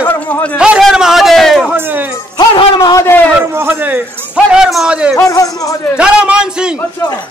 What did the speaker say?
Har Har Mahadev, Har Har Mahadev, Har Har Mahadev, Har Har Mahadev. যারা মান সিং।